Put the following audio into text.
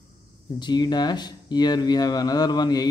G dash. Here we have another one.